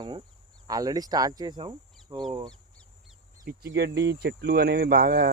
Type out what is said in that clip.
Already start చేసాం. So పిచ్చి గడ్డి చెట్లు అనేవి బాగా.